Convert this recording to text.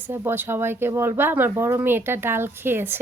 সবাইকে বলবা আমার বড় মেয়েটা ডাল খেয়েছে।